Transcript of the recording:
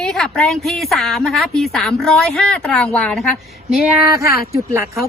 นี่ค่ะ แปลง P3 นะคะ P3 105 ตารางวานะคะ เนี่ยค่ะ จุดหลักเขา